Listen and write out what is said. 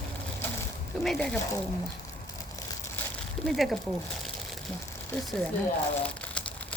คือไม่ได้กระโปรงวะ คือไม่ได้กระโปรง วะคือเสือ เสื้อ นะ เหรอ